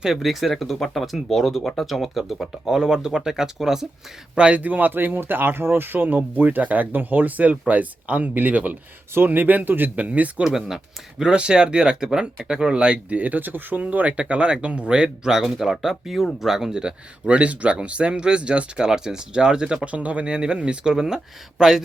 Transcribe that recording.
ফেব্রিক্সের একটা দোপাট্টা পাচ্ছেন, বড় দোপাট্টা, চমৎকার দোপাট্টা, অল ওভার দোপাট্টায় কাজ করা আছে। প্রাইস দিব মাত্র এই মুহূর্তে 1890 টাকা, একদম wholesale price, unbelievable. So নেবেন তো জিতবেন, মিস করবেন না। ভিডিওটা শেয়ার দিয়ে রাখতে পারেন, একটা করে লাইক দিয়ে। এটা হচ্ছে খুব সুন্দর একটা কালার, একদম রেড ড্রাগন কালারটা, পিওর ড্রাগন যেটা, reddish dragon, same dress, just colour change. যার যেটা পছন্দ হবে নিয়ে নেবেন, মিস করবেন না। প্রাইস।